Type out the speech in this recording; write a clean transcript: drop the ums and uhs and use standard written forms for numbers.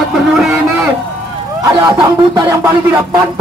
Berduri ini adalah sambutan yang paling tidak pantas.